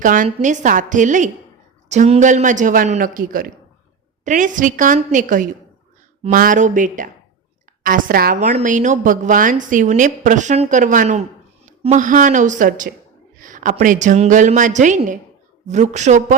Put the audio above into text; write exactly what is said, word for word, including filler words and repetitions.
શ્રીકાંતને સાથે લઈ જંગલમાં જવાનું નક્કી કર્યું. તેણે શ્રીકાંતને કહ્યું, મારો બેટા, આ શ્રાવણ મહિનો ભગવાન શિવને પ્રસન્ન કરવાનો મહાન અવસર છે. આપણે જંગલમાં જઈને વૃક્ષો પર.